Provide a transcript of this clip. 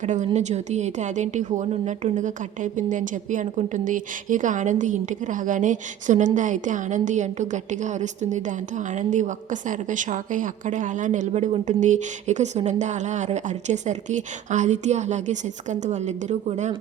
అక్కడ ఉన్న జ్యోతి అయితే అదేంటి ఫోన్ ఉన్నట్టుండగా కట్ అయిపోయింది అని చెప్పి అనుకుంటుంది. ఇక ఆనంది ఇంటికి రాగానే సునంద అయితే ఆనంది అంటూ గట్టిగా అరుస్తుంది. దాంతో ఆనంది ఒక్కసారిగా షాక్ అయ్యి అక్కడే అలా నిలబడి ఉంటుంది. ఇక సునంద అలా అరిచేసరికి ఆదిత్య అలాగే శశికాంత్ వాళ్ళిద్దరూ కూడా.